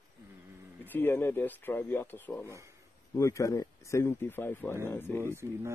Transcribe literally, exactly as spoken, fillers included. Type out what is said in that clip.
Ti yɛ ne de extra bi ato so ama na watwa ne seventy five anaasɛ eighty.